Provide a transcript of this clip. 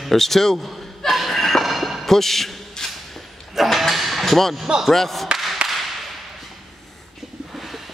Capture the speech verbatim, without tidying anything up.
There's two. Push. Come on, breath.